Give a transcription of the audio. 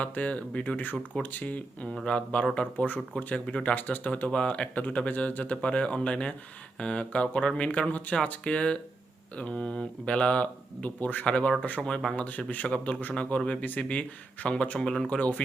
রাতে ভিডিওটি শ্যুট করছি, রাত 12টার পর শ্যুট করছি। এক ভিডিওটি আস্তে আস্তে হয়তো বা 1টা 2টা বেজে যেতে পারে অনলাইনে। করার মেইন কারণ হচ্ছে আজকে বেলা দুপুর 12:30টার সময় বাংলাদেশের বিশ্বকাপ দল ঘোষণা করবে পিসিবি, সংবাদ সম্মেলন করে।